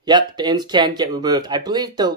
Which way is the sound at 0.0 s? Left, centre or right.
Centre.